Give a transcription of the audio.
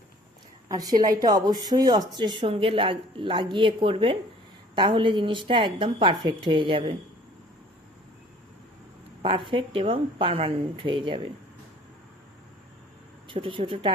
আর সেলাইটা অবশ্যই অস্ত্রের সঙ্গে লাগিয়ে করবেন, তাহলে জিনিসটা একদম পারফেক্ট হয়ে যাবে, পারফেক্ট এবং পার্মানেন্ট হয়ে যাবে। ছোট ছোট।